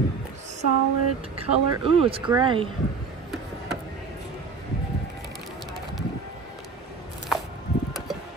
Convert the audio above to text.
Solid color. Ooh, it's gray.